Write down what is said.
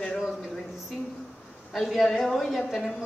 2025. Al día de hoy ya tenemos